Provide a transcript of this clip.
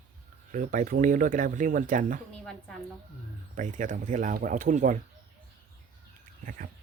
หรือไปพรุ่งนี้ด้วยก็ได้พรุ่งนี้วันจันทร์เนาะ พรุ่งนี้วันจันทร์เนาะ ไปเที่ยวต่างประเทศลาวก่อนเอาทุนก่อนนะครับ